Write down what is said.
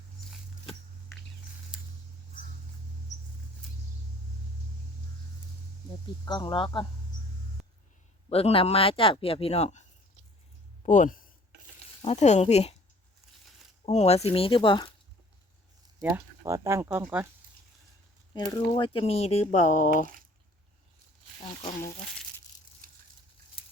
เดี๋ยวปิดกล้องล้อก่อน เบิ่งนำมาจากเพียพี่น้อง พูน มาถึงพี่ โอ้โหว่าสิมีหรือบ่ เดี๋ยวขอตั้งกล้องก่อน ไม่รู้ว่าจะมีหรือบ่ ตั้งกล้องมือก่อน